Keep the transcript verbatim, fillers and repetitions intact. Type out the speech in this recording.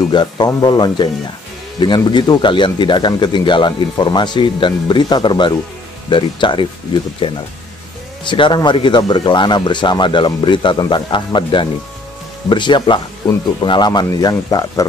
Juga tombol loncengnya. Dengan begitu kalian tidak akan ketinggalan informasi dan berita terbaru dari Cak Rif YouTube channel. Sekarang mari kita berkelana bersama dalam berita tentang Ahmad Dhani. Bersiaplah untuk pengalaman yang tak ter